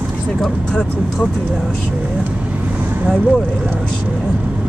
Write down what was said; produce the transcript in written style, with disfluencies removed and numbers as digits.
Because I got a purple poppy last year, and I wore it last year.